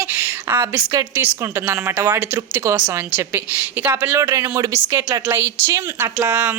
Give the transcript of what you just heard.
ఆ బిస్కెట్ తీసుకుంటుంది అనమాట వాడి తృప్తి కోసం అని చెప్పి. ఇక ఆ పిల్లోడు 2-3 బిస్కెట్లు అట్లా ఇచ్చి అట్లా.